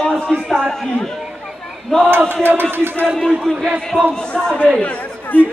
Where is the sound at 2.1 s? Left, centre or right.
Right.